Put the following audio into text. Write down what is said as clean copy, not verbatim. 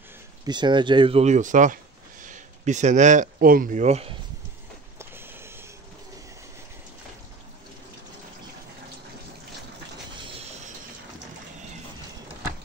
Bir sene ceviz oluyorsa bir sene olmuyor.